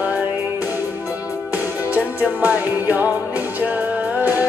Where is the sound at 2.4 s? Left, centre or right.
Right.